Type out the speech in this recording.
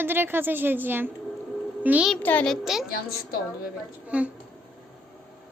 Direkt ateş edeceğim. Niye iptal ettin? Yanlışlıkla oldu bebek. Hı.